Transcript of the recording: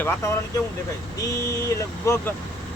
વાતાવરણ કેવું દેખાય? દી લગભગ.